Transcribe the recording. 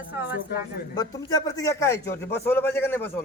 बरं, तुमच्या प्रतिक्रिया काय याच्यावरती? बसवलं पाहिजे का नाही बसवलं?